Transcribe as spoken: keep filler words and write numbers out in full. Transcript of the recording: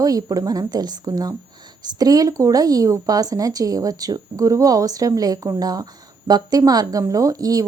ఇప్పుడు మనం తెలుసుకుందాం. స్త్రీలు కూడా ఈ ఉపాసన చేయవచ్చు. గురువు అవసరం లేకుండా భక్తి మార్గంలో ఈ.